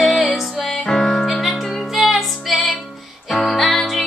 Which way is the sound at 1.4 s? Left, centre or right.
Centre.